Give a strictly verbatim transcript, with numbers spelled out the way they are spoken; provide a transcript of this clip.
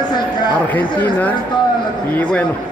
Argentina. Y bueno.